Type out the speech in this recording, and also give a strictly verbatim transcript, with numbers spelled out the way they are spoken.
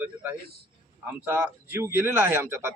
येत आहे. आमचा जीव गेलेला आहे आमच्या.